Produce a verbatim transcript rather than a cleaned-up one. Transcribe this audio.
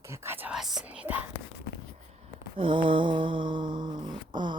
이렇게 가져왔습니다. 어, 어.